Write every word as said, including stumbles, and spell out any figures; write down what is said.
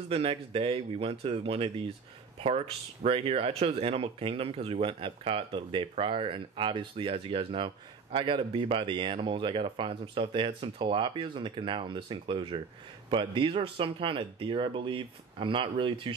The next day, we went to one of these parks right here. I chose Animal Kingdom because we went Epcot the day prior, and obviously, as you guys know, I gotta be by the animals. I gotta find some stuff. They had some tilapias in the canal in this enclosure, but these are some kind of deer, I believe. I'm not really too